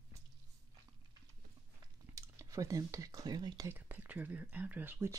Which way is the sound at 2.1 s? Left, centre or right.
Right.